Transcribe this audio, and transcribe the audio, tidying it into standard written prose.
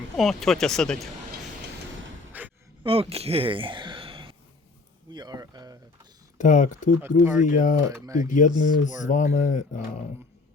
О, тьотя сидить. Окей. We are at Так, тут, друзі, я під'єднуюсь з вами.